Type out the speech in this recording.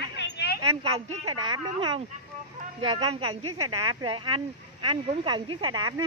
Em cần chiếc xe đạp đúng không? Giờ con cần chiếc xe đạp rồi anh cũng cần chiếc xe đạp nữa.